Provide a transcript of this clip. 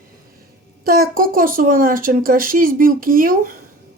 Так, кокосова начинка, 6 білків.